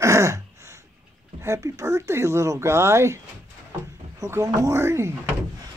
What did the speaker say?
Happy birthday, little guy. Well, good morning.